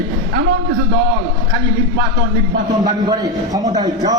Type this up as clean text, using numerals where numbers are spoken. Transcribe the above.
এমন কিছু দল খালি নির্বাচন নির্বাচন দাবি করে, ক্ষমতায় যাওয়া।